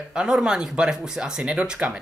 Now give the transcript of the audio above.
A normálních barev už se asi nedočkáme.